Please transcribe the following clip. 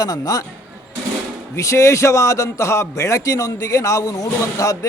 ವಿಶೇಷವಾದಂತಹ ಬೆಳಕಿನೊಂದಿಗೆ ನಾವು ನೋಡುವಂತಹದ್ದೇ.